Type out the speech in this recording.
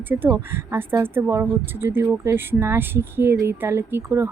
তো আস্তে আস্তে বড় হচ্ছে, যদি ওকে না শিখিয়ে দিই তাহলে কী করে।